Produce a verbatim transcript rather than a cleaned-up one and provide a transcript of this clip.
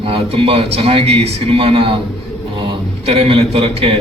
ತುಂಬಾ ಚೆನ್ನಾಗಿ ಸಿನಿಮಾನ ಆ, ತೆರೆ ಮೇಲೆ ತರೋಕ್ಕೆ.